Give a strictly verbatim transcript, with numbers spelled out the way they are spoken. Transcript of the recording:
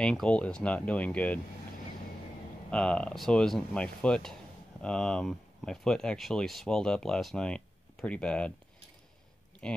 Ankle is not doing good. Uh, so isn't my foot. Um, my foot actually swelled up last night pretty bad.